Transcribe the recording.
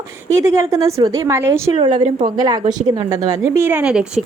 ഇത് കേൾക്കുന്ന ശ്രുതി മലേഷ്യയിലുള്ളവരും പൊങ്കൽ ആഘോഷിക്കുന്നുണ്ടെന്ന് പറഞ്ഞ് ബീരാനെ രക്ഷിക്കും.